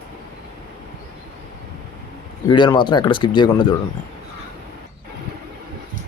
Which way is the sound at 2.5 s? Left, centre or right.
Centre.